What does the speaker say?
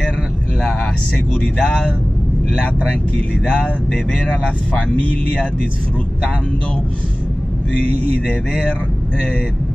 La seguridad, la tranquilidad de ver a las familias disfrutando y de ver.